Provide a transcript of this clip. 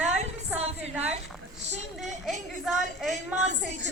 Değerli misafirler, şimdi en güzel elma seçimi.